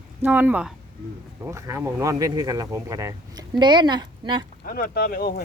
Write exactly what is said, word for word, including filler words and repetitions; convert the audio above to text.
นอนบ่ ผมหาหมองนอนเว้นคือกันละผมก็ได้ เด้นะนะ เอานวดต่อไหมโอ้ย